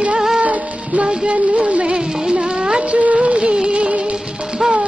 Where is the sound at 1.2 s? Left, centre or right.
Right.